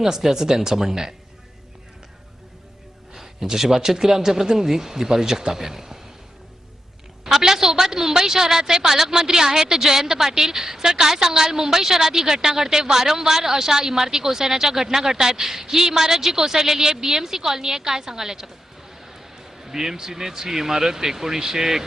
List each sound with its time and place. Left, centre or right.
0.0 s a woman's voice: centre
3.2 s a woman's voice: centre
7.3 s a woman's voice: centre
19.6 s a woman's voice: centre